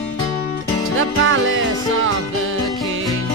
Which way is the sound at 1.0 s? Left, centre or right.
Right.